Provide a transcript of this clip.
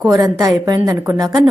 కూర అంతా అయిపోయింది అనుకున్నాక.